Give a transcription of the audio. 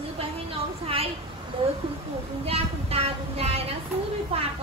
ซื้อไปให้น้องใช้ หรือคุณปู่คุณย่าคุณตาคุณยายนะซื้อไปฝาก